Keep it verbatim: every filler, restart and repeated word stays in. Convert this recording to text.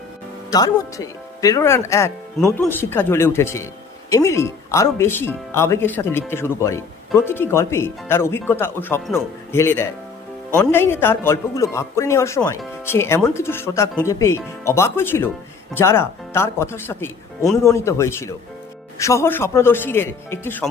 তার মধ্যে প্রেরণার এক নতুন শিখা জ্বলে উঠেছে। এমিলি আরও বেশি আবেগের সাথে লিখতে শুরু করে। প্রতিটি গল্পে তার অভিজ্ঞতা ও স্বপ্ন ঢেলে দেয়। অনলাইনে তার গল্পগুলো ভাগ করে নেওয়ার সময় সে এমন কিছু শ্রোতা খুঁজে পেয়ে অবাক হয়েছিল, যারা তার কথার সাথে অনুরণিত হয়েছিল। সহ স্বপ্নদর্শীদের একটি।